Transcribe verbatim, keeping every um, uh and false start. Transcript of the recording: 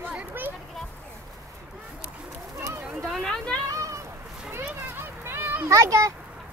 Should we? No, no, no, no. Hi guys.